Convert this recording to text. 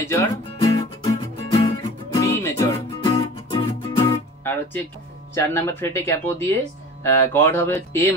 Major, B major. আর হচ্ছে 4 নম্বর ফ্রেটে Capo দিয়ে cord হবে এ।